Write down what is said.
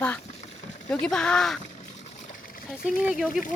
봐. 여기 봐. 잘생긴 애기 여기.